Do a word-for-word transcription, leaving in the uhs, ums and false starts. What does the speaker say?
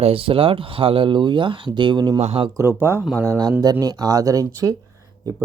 Praise lord, హల్లెలూయా. దేవుని మహాకృప మనల్ని అందరినీ ఆదరించి. ఇప్పుడు.